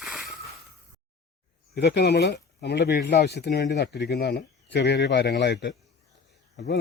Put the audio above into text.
ഇതൊക്കെ നമ്മൾ നമ്മുടെ വീട്ടിലെ ആവശ്യത്തിന് വേണ്ടി നട്ടിരിക്കുന്നതാണ്, ചെറിയ ചെറിയ പാരങ്ങളായിട്ട്. അപ്പോൾ